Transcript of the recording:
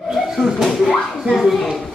そうそうそうそう。